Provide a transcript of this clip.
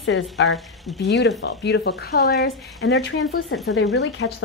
Are beautiful, beautiful colors, and they're translucent, so they really catch the